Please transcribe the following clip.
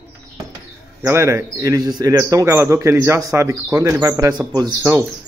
Galera, ele é tão galador que ele já sabe que quando ele vai para essa posição,